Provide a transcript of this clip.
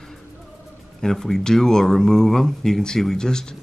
And if we do, we'll remove them. You can see we just